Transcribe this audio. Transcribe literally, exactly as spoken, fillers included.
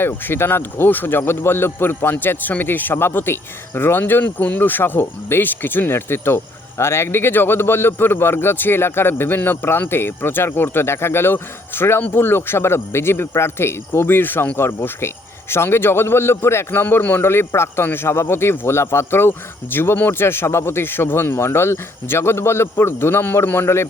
সীতানাথ ঘোষ ও জগৎবল্লভপুর পঞ্চায়েত সমিতির সভাপতি রঞ্জন কুণ্ডু সহ বেশ কিছু নেতৃত্ব। আর একদিকে জগৎবল্লভপুর বরগাছি এলাকার বিভিন্ন প্রান্তে প্রচার করতে দেখা গেল শ্রীরামপুর লোকসভার বিজেপি প্রার্থী কবির শঙ্কর বোসকে। সঙ্গে জগৎবল্লভপুর এক নম্বর মণ্ডলের প্রাক্তন সভাপতি ভোলা পাত্র, যুব মোর্চার সভাপতি শোভন মণ্ডল, জগৎবল্লভপুর দু নম্বর মণ্ডলের।